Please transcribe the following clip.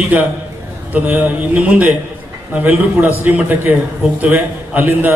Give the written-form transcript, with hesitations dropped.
ಈಗ ಇನ್ನು ಮುಂದೆ ನಾವೆಲ್ಲರೂ ಕೂಡ ಶ್ರೀಮಠಕ್ಕೆ ಹೋಗ್ತೇವೆ. ಅಲ್ಲಿಂದ.